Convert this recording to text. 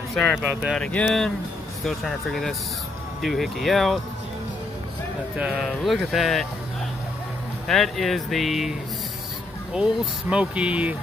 Sorry about that again. Still trying to figure this doohickey out. But look at that. That is the Ole Smoky.